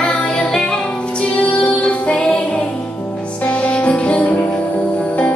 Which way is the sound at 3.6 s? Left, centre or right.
Left.